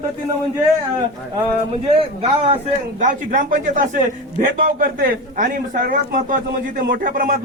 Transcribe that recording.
पद्धतीनं म्हणजे गाव असे, गावची ग्रामपंचायत असे भेदभाव करते आणि सर्वात महत्वाचं म्हणजे ते मोठ्या प्रमाणात.